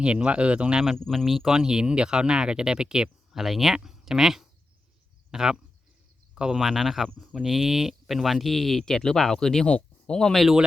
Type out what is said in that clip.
เห็นว่าเออตรงนั้นมันมีก้อนหิน เดี๋ยวคราวหน้าก็จะได้ไปเก็บอะไรเงี้ยใช่ไหม นะครับ ก็ประมาณนั้นนะครับ วันนี้เป็นวันที่7หรือเปล่าคืนที่6ผมก็ไม่รู้แล้ว